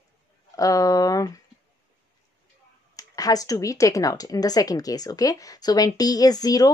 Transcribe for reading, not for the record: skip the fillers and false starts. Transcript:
has to be taken out in the second case. Okay, so when t is 0,